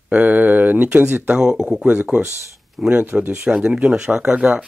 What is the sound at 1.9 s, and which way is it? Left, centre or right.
Speech, right.